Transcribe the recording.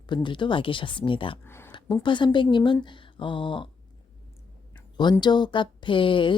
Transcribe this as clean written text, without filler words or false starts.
분들도 와 계셨습니다. 몽파 300님은 원조 카페의